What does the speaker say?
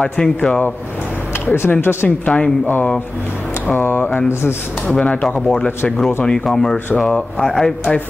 I think it's an interesting time, and this is when I talk about, let's say, growth on e-commerce. I